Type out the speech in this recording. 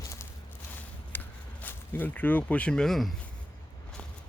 이걸 쭉 보시면은.